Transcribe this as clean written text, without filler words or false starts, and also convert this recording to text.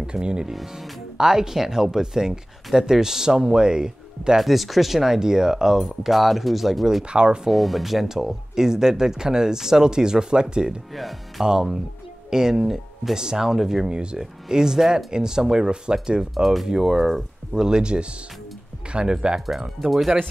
Communities. I can't help but think that there's some way that this Christian idea of God who's like really powerful but gentle is that that kind of subtlety is reflected in the sound of your music. Is that in some way reflective of your religious kind of background? The way that I see